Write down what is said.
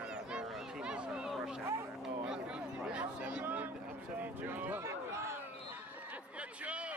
Their team was crushed after that. Oh, I would have been crushed. 7 up 7-2. Yeah, Joe!